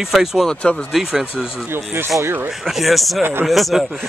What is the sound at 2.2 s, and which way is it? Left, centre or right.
Speech, right.